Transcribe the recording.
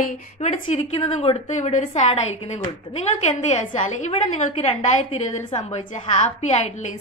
ഇവിടെ ചിരിക്കുന്നതും കൊടുത്ത് ഇവിടെ ഒരു സാഡ് ആയിരിക്കുന്നതും കൊടുത്ത്. നിങ്ങൾക്ക് എന്ത് ചെയ്യാ വെച്ചാൽ ഇവിടെ നിങ്ങൾക്ക് 2020 സംഭവിച്ച ഹാപ്പി ആയിട്ടുള്ള